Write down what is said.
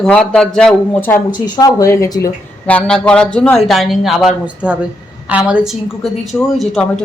ঘর দরজা মোছামুছি সব হয়ে গেছিলো, রান্না করার জন্য এই ডাইনিং আবার মুছতে হবে। আর আমাদের চিঙ্কুকে দিয়েছি ওই যে টমেটো।